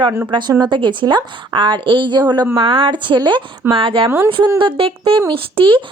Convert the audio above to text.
অন্নপ্রাশনতে গেছিলাম। আর এই যে হলো মা আর ছেলে, মা যেমন সুন্দর দেখতে, মিষ্টি।